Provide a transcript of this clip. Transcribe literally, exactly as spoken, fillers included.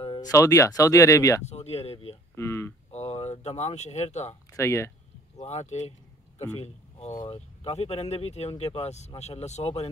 सऊदीया, Saudi Arabia, Saudi Arabia. हम्म। और दमाम शहर था। सही है। वहाँ थे कफील, और काफ़ी परिंदे भी थे उनके पास माशाल्लाह, सौ परिंदे।